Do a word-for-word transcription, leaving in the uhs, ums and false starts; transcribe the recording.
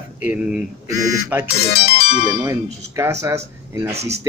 en, en el despacho del combustible, ¿no? En sus casas, en las cisternas.